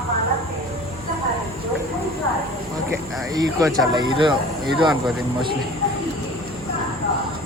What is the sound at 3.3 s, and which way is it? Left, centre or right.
Speech, centre.